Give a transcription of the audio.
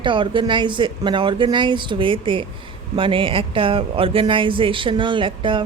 একটা মানে অর্গানাইজড ওয়েতে, মানে একটা অর্গানাইজেশনাল একটা।